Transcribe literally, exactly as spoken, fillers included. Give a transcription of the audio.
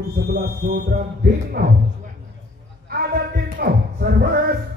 Sebelas Saudara Dino. Ada Dino servis.